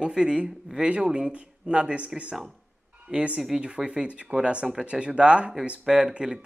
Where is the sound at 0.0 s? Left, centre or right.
Right.